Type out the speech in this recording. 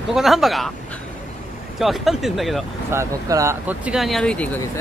ここ難波か？わかんねえんだけど。さあ、こっからこっち側に歩いていくわけです。